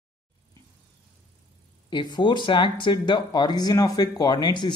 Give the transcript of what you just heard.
A force acts at the origin of a coordinate